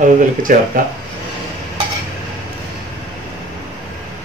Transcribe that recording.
അത് ഇതിലേക്ക് ചേർക്കാം.